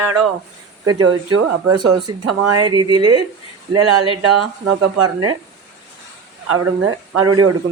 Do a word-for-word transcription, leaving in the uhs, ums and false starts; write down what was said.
ഒക്കെ ചോദിച്ചു. അപ്പോൾ സ്വസിദ്ധമായ രീതിയിൽ ഇല്ല ലാലേട്ടാ എന്നൊക്കെ പറഞ്ഞ് അവിടുന്ന് മറുപടി കൊടുക്കുന്നു.